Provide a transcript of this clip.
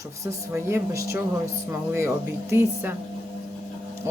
Що все своє, без чогось могли обійтися.